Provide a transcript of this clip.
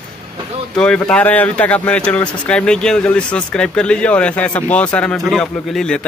तो ये बता रहे हैं अभी तक आप मेरे चैनल को सब्सक्राइब नहीं किया तो जल्दी से सब्सक्राइब कर लीजिए, और ऐसा ऐसा बहुत सारा मैं वीडियो आप लोग के लिए लेता।